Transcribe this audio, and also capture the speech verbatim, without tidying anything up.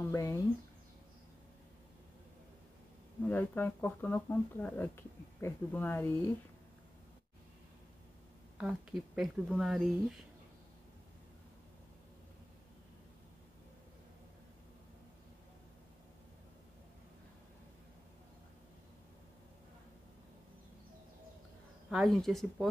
Também. Melhor tá cortando ao contrário, aqui perto do nariz. Aqui perto do nariz. Ai, gente, esse pó